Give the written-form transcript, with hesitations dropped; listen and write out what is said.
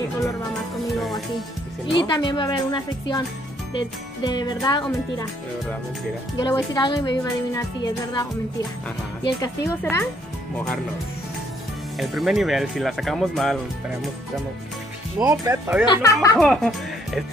Qué color va más conmigo o así. Y si no, también va a haber una sección de verdad o mentira. De verdad, mentira. Yo le voy a decir algo y me va a adivinar si es verdad o mentira. Ajá. ¿Y el castigo será? Mojarnos. El primer nivel, si la sacamos mal, tenemos. No, Pet, todavía no.